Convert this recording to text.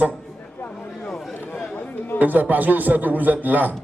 Et c'est parce que je sais que vous êtes là.